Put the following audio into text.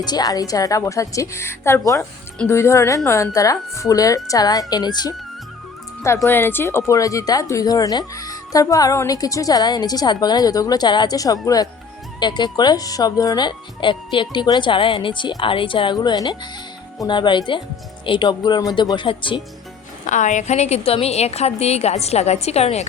আর এই চারাটা বসাচ্ছি। তারপর দুই ধরনের নয়নতারা ফুলের চারা এনেছি। তারপর এনেছি অপরাজিতা দুই ধরনের। তারপর আরও অনেক কিছু চারা এনেছি। ছাদ বাগানে যতগুলো চারা আছে সবগুলো এক এক করে সব ধরনের একটি একটি করে চারা এনেছি। আর এই চারাগুলো এনে ওনার বাড়িতে এই টবগুলোর মধ্যে বসাচ্ছি। আর এখানে কিন্তু আমি এক হাত দিয়েই গাছ লাগাচ্ছি, কারণ এক